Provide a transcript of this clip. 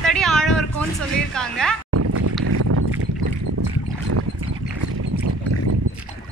அடி ஆழம் இருக்கும்னு சொல்லியிருக்காங்க.